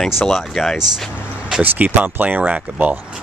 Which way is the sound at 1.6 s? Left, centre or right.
Right.